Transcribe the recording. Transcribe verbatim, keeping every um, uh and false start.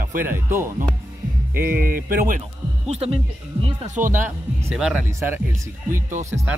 Fuera de todo, ¿no? Eh, pero bueno, justamente en esta zona se va a realizar el circuito, se está